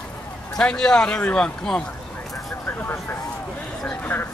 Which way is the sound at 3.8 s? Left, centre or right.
Centre.